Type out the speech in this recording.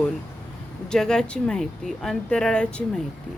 जगाची माहिती, अंतराळाची माहिती.